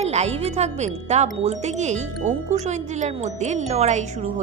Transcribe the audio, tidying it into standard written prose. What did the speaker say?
লাইভে থাকবেন তা বলতে গিয়েই অঙ্কুশ ঐন্দ্রিলার মধ্যে লড়াই শুরু।